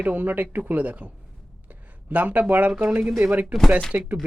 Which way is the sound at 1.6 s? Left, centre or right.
Right.